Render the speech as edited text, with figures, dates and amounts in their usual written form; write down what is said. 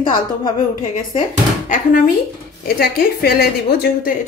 আলতোভাবে উঠে গেছে। এখন আমি এটাকে ফেলে দিব, যেহেতু।